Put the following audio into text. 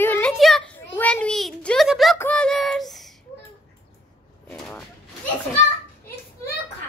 We will meet you when we do the blue colors. This one is blue.